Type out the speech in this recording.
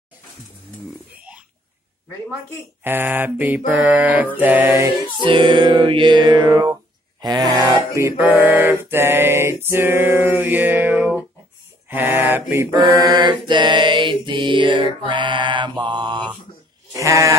Ready, monkey? Happy birthday to you. Happy birthday to you. Happy birthday, dear Grandma.